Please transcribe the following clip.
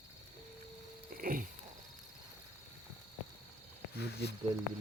Mujid.